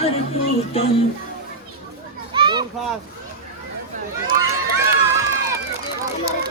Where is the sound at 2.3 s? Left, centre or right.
Centre.